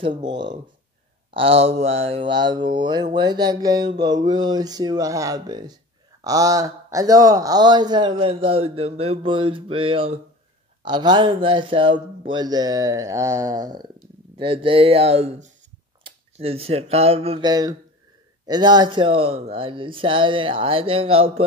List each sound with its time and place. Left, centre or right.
0.0 s a man's voice: centre